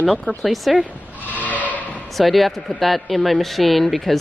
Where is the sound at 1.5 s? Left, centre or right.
Left.